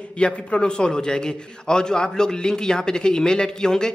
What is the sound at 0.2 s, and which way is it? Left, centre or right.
A man's voice, left.